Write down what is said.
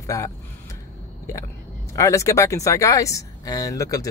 That. Yeah. All right, let's get back inside, guys, and look at